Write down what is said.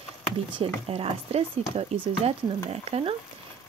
Biće rastresito, izuzetno mekano.